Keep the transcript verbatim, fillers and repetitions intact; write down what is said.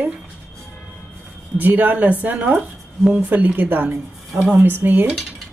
जीरा, लहसुन और मूंगफली के दाने। अब हम इसमें ये।